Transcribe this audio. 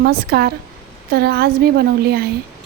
नमस्कार, तर आज मी बनवली आहे.